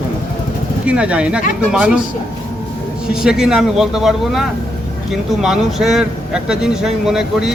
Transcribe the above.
কিনা জানি না, কিন্তু মানুষ শীর্ষে কিনা আমি বলতে পারবো না, কিন্তু মানুষের একটা জিনিস আমি মনে করি।